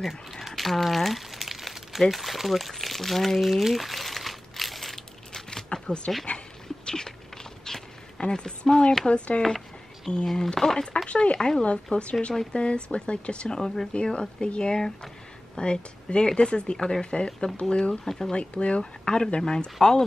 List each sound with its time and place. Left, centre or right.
0.0 s speech: centre
3.4 s crumpling: centre
6.9 s a sound: centre
8.2 s speech: centre
10.0 s speech: centre
18.0 s speech: centre
18.3 s speech: left